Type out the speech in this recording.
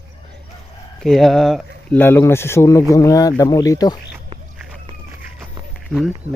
Kaya lalong nasusunog yung mga damo dito.